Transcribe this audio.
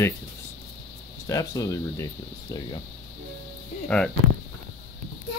Ridiculous. Just absolutely ridiculous. There you go. All right.